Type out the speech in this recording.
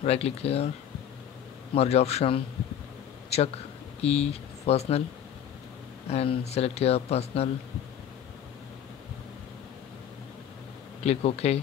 Right click here, merge option, check ePersonal and select here personal, click OK.